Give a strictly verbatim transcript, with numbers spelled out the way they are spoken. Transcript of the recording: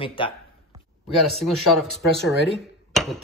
Make that. We got a single shot of espresso ready. Put